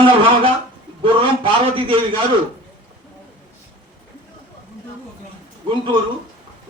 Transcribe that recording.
సందర్భంగా గుర్రం పార్వతీదేవి గారు గుంటూరు.